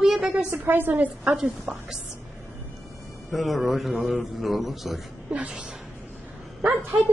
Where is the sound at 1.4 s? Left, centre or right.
Centre.